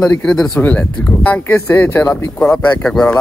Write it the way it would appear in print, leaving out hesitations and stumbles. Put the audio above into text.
Da ricredere sull'elettrico, anche se c'è la piccola pecca, quella là.